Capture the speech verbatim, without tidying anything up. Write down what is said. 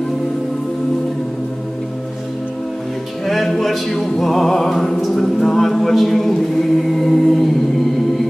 When you get what you want, but not what you need.